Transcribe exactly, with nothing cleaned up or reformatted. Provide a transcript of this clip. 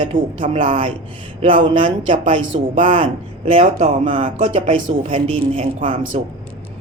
ถูกทำลาย เหล่านั้นจะไปสู่บ้าน แล้วต่อมาก็จะไปสู่แผ่นดินแห่งความสุข